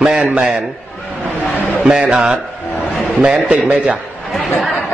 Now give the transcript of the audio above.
មែនមែនមែនអត់មែនតិចមែនចា។